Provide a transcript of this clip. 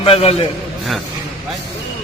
ಸಮಯದಲ್ಲಿ.